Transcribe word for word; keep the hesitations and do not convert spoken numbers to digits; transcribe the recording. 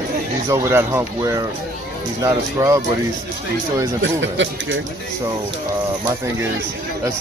He's over that hump where he's not a scrub, but he's he still isn't proven. Okay. So uh, my thing is, let's.